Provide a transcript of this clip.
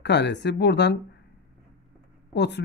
Karesi. Buradan 35.